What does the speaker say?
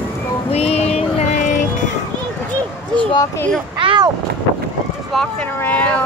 We like just walking out, just walking around.